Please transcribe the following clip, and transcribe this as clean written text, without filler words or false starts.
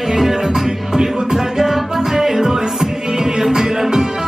Igu tagaa badeedo isiiya filan.